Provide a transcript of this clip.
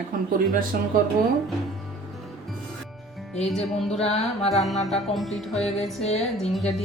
এখন পরিবেশন করব। এই যে বন্ধুরা, আমার রান্নাটা কমপ্লিট হয়ে গেছে। ঝিঙ্গা।